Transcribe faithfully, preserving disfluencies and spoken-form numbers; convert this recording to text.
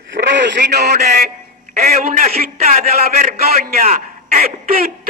Frosinone è una città della vergogna, è tutta.